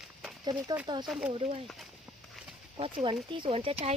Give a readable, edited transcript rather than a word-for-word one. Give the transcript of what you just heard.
จะมีต้นตอส้มโอด้วย เพราะสวนที่สวนจะใช้